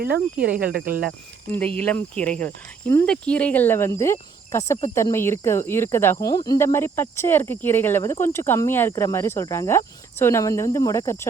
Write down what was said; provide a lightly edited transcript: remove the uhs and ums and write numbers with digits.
இளம் கீரைகள் இருக்குல்ல, இந்த இளம் கீரைகள், இந்த கீரைகளில் வந்து கசப்புத்தன்மை இருக்கதாகவும், இந்த மாதிரி பச்சையாக இருக்க கீரைகளில் வந்து கொஞ்சம் கம்மியாக இருக்கிற மாதிரி சொல்கிறாங்க. ஸோ நம்ம வந்து முடக்கற்ற.